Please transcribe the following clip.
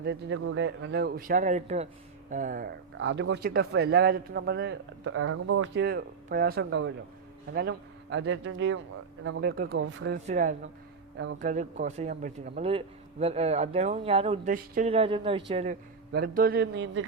അദ്ദേഹത്തിന്റെ കൂടെ നല്ല ഉഷാറായിട്ട്, അത് കുറച്ച് ടഫ്, എല്ലാ കാര്യത്തിലും നമ്മൾ ഇറങ്ങുമ്പോൾ കുറച്ച് പ്രയാസം ഉണ്ടാവുമല്ലോ. എന്നാലും അദ്ദേഹത്തിന്റെയും നമ്മുടെയൊക്കെ കോൺഫിഡൻസ് കാരണം നമുക്കത് ക്രോസ് ചെയ്യാൻ പറ്റി. നമ്മൾ അദ്ദേഹവും ഞാനും ഉദ്ദേശിച്ചൊരു കാര്യം എന്താ വെച്ചാൽ വെറുതെ ഒരു നീന്തി.